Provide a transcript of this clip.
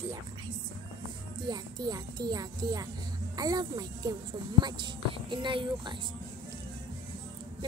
Tia, guys. Tia, Tia, Tia, Tia. I love my team so much. And now you guys.